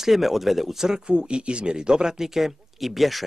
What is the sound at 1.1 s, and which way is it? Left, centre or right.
Speech, right.